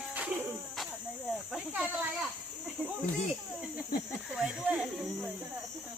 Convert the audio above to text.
ในแบบ แกงอะไรอ่ะ พูดสิ สวยด้วยสวยด้วย